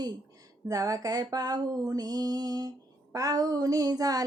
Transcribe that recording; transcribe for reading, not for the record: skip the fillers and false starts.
जावा काय पाहुनी पाहुनी झाले.